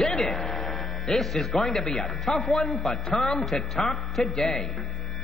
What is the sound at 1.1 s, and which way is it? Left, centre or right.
Speech, centre.